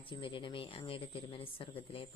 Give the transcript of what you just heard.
രാജ്യം വരണമേ. അങ്ങയുടെ തിരുമനസ്സ് സ്വർഗത്തിലെ.